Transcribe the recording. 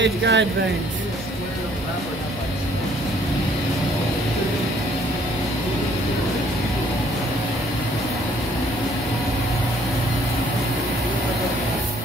Guide vanes.